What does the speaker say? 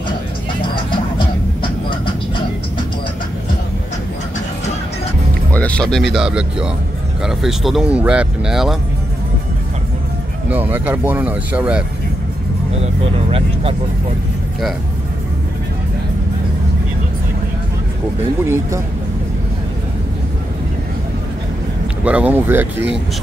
Olha essa BMW aqui, ó. O cara fez todo um wrap nela. Não, não é carbono não, esse é wrap. É, foi um wrap de carbono forte. É. Ficou bem bonita. Agora vamos ver aqui os